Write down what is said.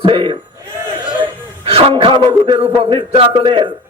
সংখ্যালঘুদের উপর নির্যাতনের।